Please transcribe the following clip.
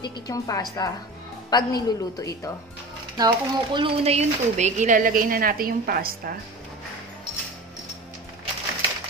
Dikit yung pasta pag niluluto ito. Now, kumukulo na yung tubig, ilalagay na natin yung pasta.